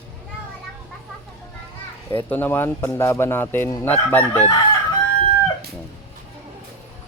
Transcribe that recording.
Ito naman, panlaban natin, not banded. Yan.